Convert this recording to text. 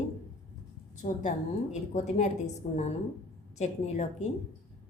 చూద్దాము. ఇది కొత్తిమీర తీసుకున్నాను చట్నీలోకి.